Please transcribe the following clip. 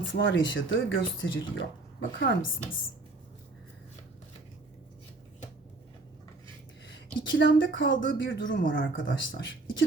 Yaşadığı gösteriliyor. Bakar mısınız? İkilemde kaldığı bir durum var arkadaşlar. İki